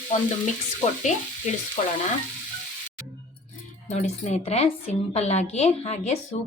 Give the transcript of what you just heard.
ಒಂದು ಮಿಕ್ಸ್ ಕೊಟ್ಟು ಇಳಿಸ್ಕೊಳ್ಳೋಣ. ನೋಡಿ ಸ್ನೇಹಿತರೆ, ಸಿಂಪಲ್ಲಾಗಿ ಹಾಗೆ.